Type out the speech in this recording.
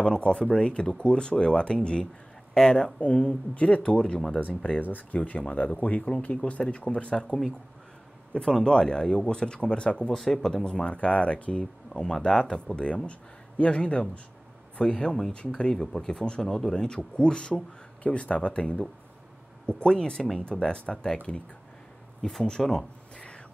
No coffee break do curso, eu atendi. Era um diretor de uma das empresas que eu tinha mandado o currículo que gostaria de conversar comigo. Ele falando: "Olha, eu gostaria de conversar com você, podemos marcar aqui uma data?" Podemos. E agendamos. Foi realmente incrível, porque funcionou durante o curso que eu estava tendo o conhecimento desta técnica. E funcionou.